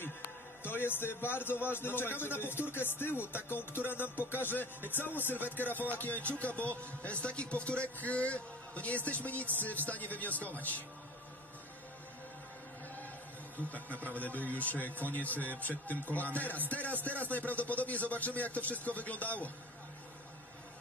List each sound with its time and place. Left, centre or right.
0.7 s a man's voice: left
13.7 s speech: left